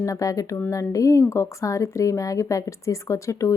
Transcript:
చిన్న ప్యాకెట్ ఉందండి. ఇంకొకసారి 3 మ్యాగీ ప్యాకెట్స్ తీసుకొచ్చి 2.